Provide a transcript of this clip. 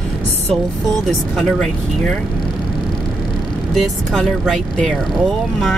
Soulful, this color right here. This color right there. Oh my.